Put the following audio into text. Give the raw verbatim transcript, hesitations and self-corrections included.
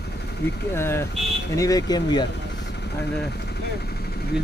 We uh, anyway came here and uh, we'll.